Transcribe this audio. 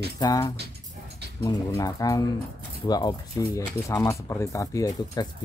Bisa menggunakan dua opsi, yaitu sama seperti tadi, yaitu cash.